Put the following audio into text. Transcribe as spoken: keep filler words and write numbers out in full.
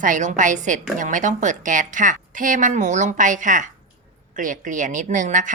ใส่ลงไปเสร็จยังไม่ต้องเปิดแก๊สค่ะ เทมันหมูลงไปค่ะ เกลี่ยเกลี่ยนิดนึงนะคะ